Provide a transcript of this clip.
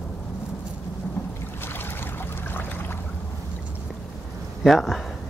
Yeah.